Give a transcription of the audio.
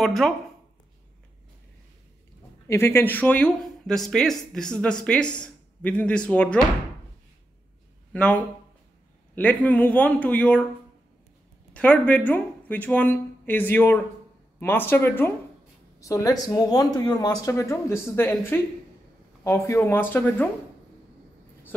Wardrobe. If I can show you the space, this is the space within this wardrobe. Now let me move on to your third bedroom, which one is your master bedroom. So let's move on to your master bedroom. This is the entry of your master bedroom. So